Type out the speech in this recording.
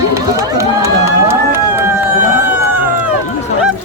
축하드립니다.